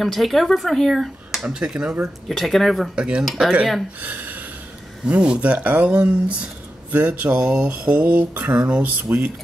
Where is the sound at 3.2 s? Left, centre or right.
Centre.